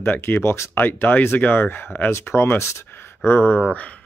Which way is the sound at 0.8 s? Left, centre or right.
Left.